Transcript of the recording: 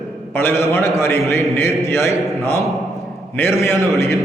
பலவிதமான காரியங்களை நேர்த்தியாய் நாம் நேர்மையான வழியில்.